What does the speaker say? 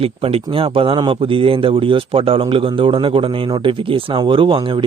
Click பண்ணிக்கங்க. அப்போ தான் நம்ம புதிதே இந்த வீடியோஸ் போட்டாலும் உங்களுக்கு வந்து உடனுக்குடனே நோட்டிஃபிகேஷனாக வருவாங்க.